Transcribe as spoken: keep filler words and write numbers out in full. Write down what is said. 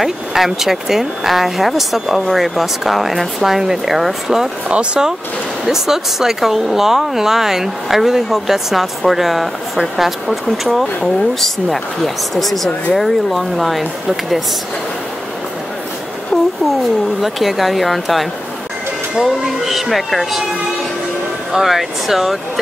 Right, I'm checked in. I have a stopover in Moscow and I'm flying with Aeroflot. Also, this looks like a long line. I really hope that's not for the for the passport control. Oh snap, yes, this is a very long line. Look at this. Ooh, lucky I got here on time. Holy schmeckers. Alright, so